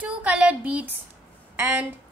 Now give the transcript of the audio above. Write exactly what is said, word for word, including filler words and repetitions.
Two colored beads and